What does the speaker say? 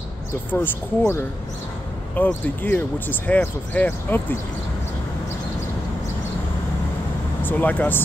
The first quarter of the year, which is half of half of the year. So like I